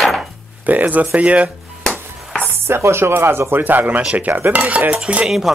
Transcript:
به اضافه 3 قاشق غذاخوری تقریبا شکر. ببینید توی این.